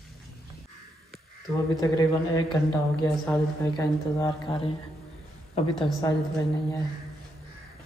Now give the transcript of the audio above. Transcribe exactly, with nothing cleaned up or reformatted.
तो अभी तकरीबन एक घंटा हो गया साजिद भाई का इंतज़ार कर रहे हैं, अभी तक साजिद भाई नहीं आए।